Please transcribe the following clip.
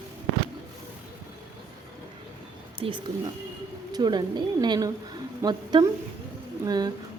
తీసుకుందాం. చూడండి, నేను మొత్తం.